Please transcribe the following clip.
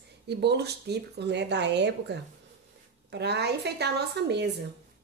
E bolos típicos, né, da época, para enfeitar a nossa mesa.